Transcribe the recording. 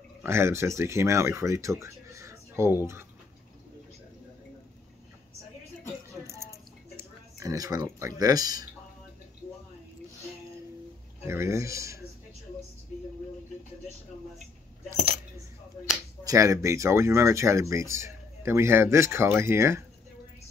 I had them since they came out before they took hold. And this one looked like this. There it is. Chatterbaits. Always remember chatterbaits. Then we have this color here.